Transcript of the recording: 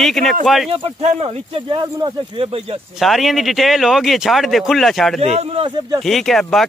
ठीक ने क्वालिटी। पट्ठे ना विच जायज़ मुनासिब शुएब भाई। सारियां दी डिटेल हो गई, छाड़ दे, खुला छाड़ दे। ठीक है।